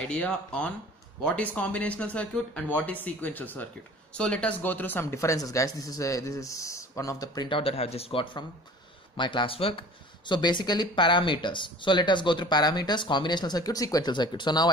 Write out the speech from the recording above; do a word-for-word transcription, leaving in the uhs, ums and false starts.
Idea on what is combinational circuit and what is sequential circuit. So let us go through some differences, guys. This is a this is one of the printout that I have just got from my classwork. So basically parameters. So let us go through parameters, combinational circuit, sequential circuit. So now